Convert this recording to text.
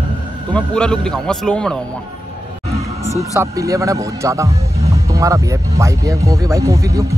तो मैं पूरा लुक दिखाऊंगा, स्लो में बनवाऊंगा। सूप साफ पी लिया मैंने बहुत ज़्यादा। तुम्हारा भी है भाई, पिया कॉफ़ी, भाई कॉफ़ी दियो।